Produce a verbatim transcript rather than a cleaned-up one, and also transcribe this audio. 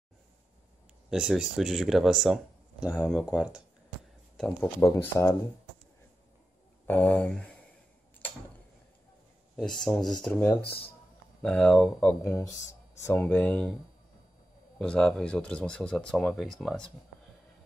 Esse é o estúdio de gravação, na real, é meu quarto. Tá um pouco bagunçado. Ah, esses são os instrumentos. Na real, alguns são bem usáveis, outros vão ser usados só uma vez no máximo.